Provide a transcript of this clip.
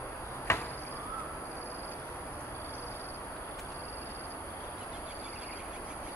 (no speech)